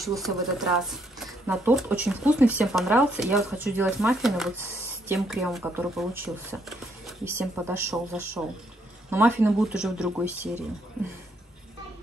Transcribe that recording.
В этот раз на торт. Очень вкусный, всем понравился. Я вот хочу делать маффины вот с тем кремом, который получился. И всем подошел, зашел. Но маффины будут уже в другой серии.